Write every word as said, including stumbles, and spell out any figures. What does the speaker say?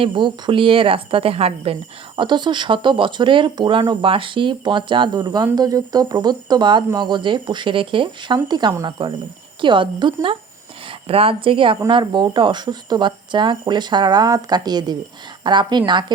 বুক ফুলিয়ে রাস্তাতে হাঁটবেন, অথচ শত বছরের পুরানো বাসি, পচা, দুর্গন্ধযুক্ত প্রভুত্ববাদ মগজে পুষে রেখে শান্তি কামনা করবেন। কি অদ্ভুত না? রাত জেগে আপনার বউটা অসুস্থ বাচ্চা কোলে সারা রাত কাটিয়ে দেবে, আর আপনি নাকে।